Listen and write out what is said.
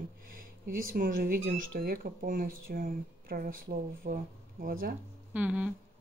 И здесь мы уже видим, что веко полностью проросло в глаза. Угу.